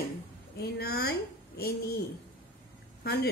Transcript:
NINE, 100.